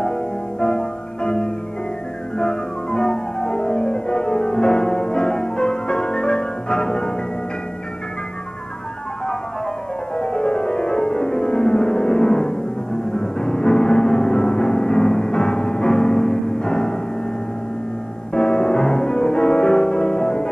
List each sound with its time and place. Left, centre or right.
0.0 s music: left
10.1 s music: left
18.3 s music: left